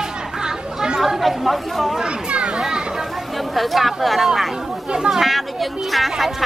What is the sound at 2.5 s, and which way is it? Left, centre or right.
Children playing, right.